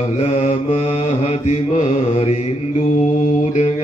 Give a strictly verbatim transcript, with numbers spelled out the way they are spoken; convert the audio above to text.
Lama hati merindu.